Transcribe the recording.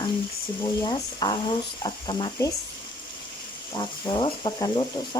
Ang sibuyas, ahos at kamatis. Tapos, pagkaluto sa